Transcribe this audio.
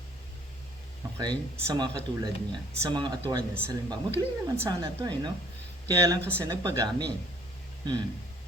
Okay? Sa mga katulad niya. Sa mga attorneys, halimbawa, magaling naman sana to eh, no? Kaya lang kasi nagpagamit.